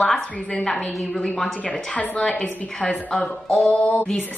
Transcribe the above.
Last reason that made me really want to get a Tesla is because of all these